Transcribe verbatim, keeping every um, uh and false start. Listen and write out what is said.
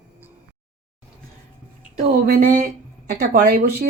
তো ওভেনে একটা কড়াই বসিয়ে।